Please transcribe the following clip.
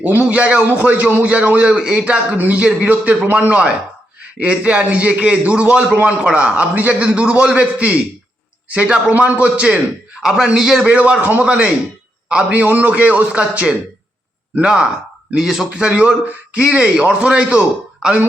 অমুক জায়গায় অমুক হয়েছে, অমুক জায়গায় অমুক জায়গায়, এটা নিজের বীরত্বের প্রমাণ নয়, এটা নিজেকে দুর্বল প্রমাণ করা। আপনি যে একজন দুর্বল ব্যক্তি সেটা প্রমাণ করছেন। আপনার নিজের বেরোবার ক্ষমতা নেই, আপনি অন্যকে উস্কাচ্ছেন। না, নিজে শক্তিশালী হন। কী নেই, অর্থ নেই তো আমি।